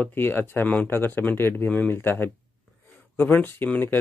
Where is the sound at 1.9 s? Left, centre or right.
Left.